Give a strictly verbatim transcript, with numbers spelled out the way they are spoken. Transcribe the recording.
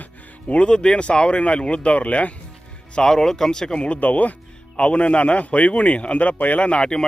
ಉಳ್ದದ್ದೇನು ಸಾವಿರ ಏನು ಅಲ್ಲಿ ಉಳ್ದವ್ರಲ್ಲ, ಸಾವಿರ ಒಳಗೆ ಕಮ್ಸೆ ಕಮ್ ಉಳ್ದವು. ಅವನ್ನ ನಾನು ಹೊಯ್ಗುಣಿ ಅಂದ್ರೆ ಪೈಲ ನಾಟಿ ಮಾಡಿ.